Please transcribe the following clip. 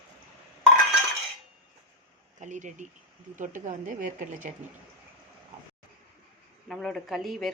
களி ரெடி. இது தொட்டுக்க வந்து வேர்க்கடலை சட்னி. நம்மளோட களி.